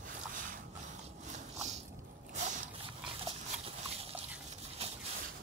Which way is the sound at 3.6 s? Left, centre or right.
Right.